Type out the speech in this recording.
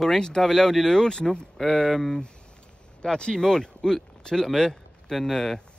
På rangen, der har vi lavet en lille øvelse nu. Der er 10 mål ud til og med den.